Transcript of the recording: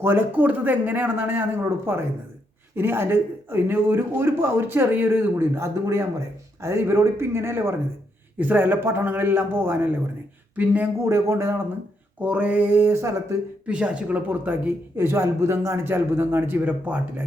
കൊലക്ക് കൊടുത്തത് എങ്ങനെയാണെന്നാണ് ഞാൻ നിങ്ങളോട് പറയുന്നത്. ഇനി അതിന്റെ ഇനി ഒരു ഒരു ഒരു ചെറിയൊരു ഇതും കൂടി ഉണ്ട്, അതും കൂടി ഞാൻ പറയാം. അതായത് ഇവരോട് ഇപ്പം ഇങ്ങനെയല്ലേ പറഞ്ഞത്, ഇസ്രായേലിലെ പട്ടണങ്ങളിലെല്ലാം പോകാനല്ലേ പറഞ്ഞത്. പിന്നെയും കൂടെ കൊണ്ട് നടന്ന് കുറേ സ്ഥലത്ത് പിശാചുക്കളെ പുറത്താക്കി യേശു അത്ഭുതം കാണിച്ച് അത്ഭുതം കാണിച്ച് ഇവരെ പാട്ടിലാക്കി.